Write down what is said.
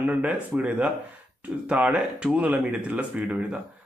1-ന്റെ speed എഴുതുക, താഴെ 2 എന്നുള്ള മീഡിയത്തിലുള്ള സ്പീഡ് എഴുതുക.